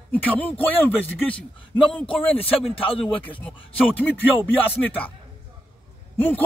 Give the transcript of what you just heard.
Nka monkɔyɛ investigation na monkɔhwɛ ne 7,000 workers no sɛ otumi tua obiara SSNIT a monkɔ.